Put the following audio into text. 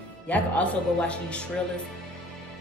Y'all can also go watch these trailers.